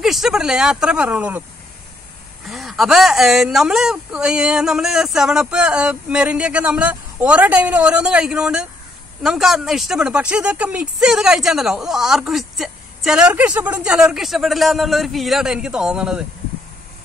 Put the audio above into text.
ഇഷ്ടപ്പെടില്ല, ഞാൻ അത്ര പറഞ്ഞോളൂ. അപ്പൊ നമ്മള് 7 അപ്പ് മെറിന്റെ ഒക്കെ നമ്മള് ഓരോ ടൈമിൽ ഓരോന്ന് കഴിക്കണോണ്ട് നമുക്ക് ഇഷ്ടപ്പെടും. പക്ഷെ ഇതൊക്കെ മിക്സ് ചെയ്ത് കഴിച്ചാണ്ടല്ലോ ആർക്കും ചിലവർക്ക് ഇഷ്ടപ്പെടും, ചിലവർക്ക് ഇഷ്ടപ്പെടില്ല എന്നുള്ള ഒരു ഫീലാട്ടോ എനിക്ക് തോന്നണത്.